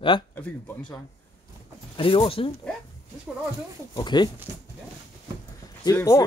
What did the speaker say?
Der fik vi bonsai. Er det et år siden? Ja, det skulle et år siden. Okay. Ja. Et år.